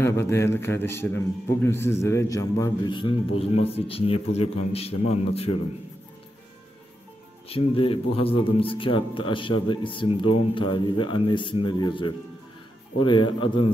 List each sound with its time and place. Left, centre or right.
0.0 s a man's voice: centre
7.4 s a man's voice: left